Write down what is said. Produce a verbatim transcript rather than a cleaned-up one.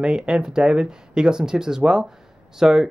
Me and for David, he got some tips as well. So.